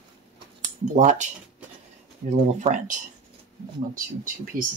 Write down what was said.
Blot your little friend. Two pieces.